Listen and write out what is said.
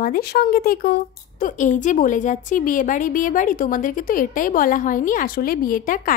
আমাদের সঙ্গে থেকো। তো এই যে বলে যাচ্ছি বিয়ে বাড়ি বিয়ে বাড়ি, তোমাদেরকে তো এটাই বলা হয়নি আসলে বিয়েটা কার।